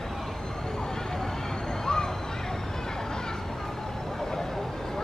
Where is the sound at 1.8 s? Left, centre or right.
Centre.